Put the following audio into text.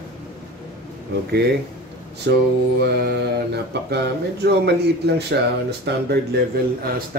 Okay. So, medyo maliit lang siya on a standard level,